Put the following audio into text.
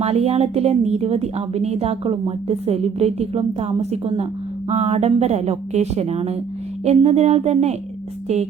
മലയാളത്തിലെ നിരവധി അഭിനേതാക്കളും മറ്റ് സെലിബ്രിറ്റികളും താമസിക്കുന്ന ആഡംബര ലൊക്കേഷനാണ് എന്നതിനാൽ തന്നെ. സ്റ്റേ.